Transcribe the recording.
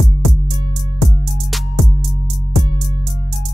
(no speech)